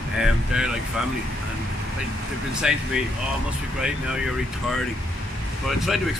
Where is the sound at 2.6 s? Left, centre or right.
Centre.